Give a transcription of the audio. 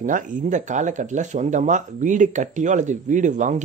இந்த காலகட்டத்தில் சொந்தமாக வீடு கட்டியோ அல்லது வீடு வாங்கி.